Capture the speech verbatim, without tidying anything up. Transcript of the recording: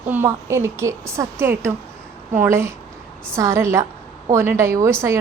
ഉമ്മ, എനിക്ക് സത്യമായിട്ടും. മോളെ സാരല്ല, ഓന് ഡൈവോഴ്സായി.